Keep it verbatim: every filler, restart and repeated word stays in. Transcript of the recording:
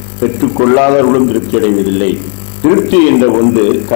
பெற்றுக்கொள்ளாதவர்களும் திருப்தி அடைவதில்லை. திருப்தி என்ற ஒன்று.